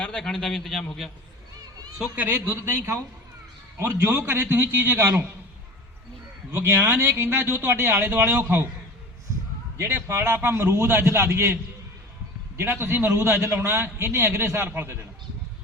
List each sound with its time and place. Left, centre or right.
0.0 s a man's voice: centre
2.1 s a man's voice: right
6.5 s a man's voice: right
9.7 s a man's voice: right